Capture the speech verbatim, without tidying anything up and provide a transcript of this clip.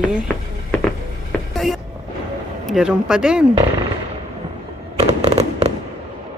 Meron pa din.